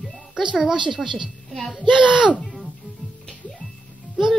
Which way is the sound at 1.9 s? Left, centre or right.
Right.